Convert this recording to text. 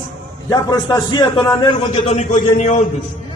Για προστασία των ανέργων και των οικογενειών τους.